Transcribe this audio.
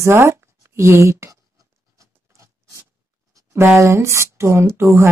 are 8. Balance 200.